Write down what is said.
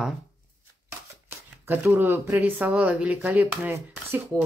Которую прорисовала великолепный психолог.